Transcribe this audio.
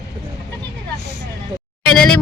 Finally.